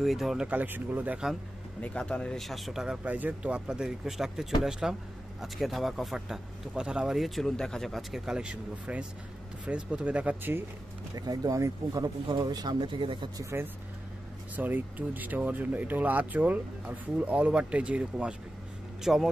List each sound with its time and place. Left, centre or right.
0.0 s speech: centre
0.5 s speech: right
1.8 s speech: centre
2.4 s speech: centre
3.0 s speech: centre
8.3 s speech: centre
11.1 s speech: right
12.4 s speech: right
13.4 s speech: right
14.5 s speech: right; by 19.3 s centre